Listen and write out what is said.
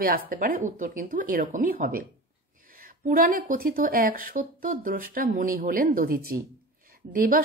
আসতে পারে, উত্তর কিন্তু এরকমই হবে। পুরাণে কথিত এক সত্যদ্রষ্টা মুনি হলেন দধীচি। দেবা।